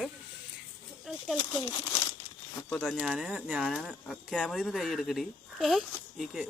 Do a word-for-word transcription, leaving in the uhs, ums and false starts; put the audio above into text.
അപ്പോൾ ദാ ഞാൻ ഞാനാണ് ക്യാമറയിൽ നിന്ന് കൈ എടുക്കടി. ഈ.